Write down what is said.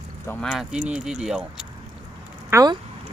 ต้องมาที่นี่ที่เดียว เอา